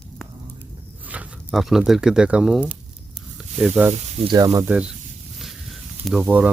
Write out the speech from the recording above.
আপনাদেরকে দেখামো এবার যে আমাদের ধোবাউড়া।